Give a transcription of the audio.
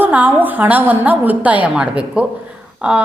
ನಾವು ಹಣವನ್ನು ಉಳಿತಾಯ ಮಾಡಬೇಕು.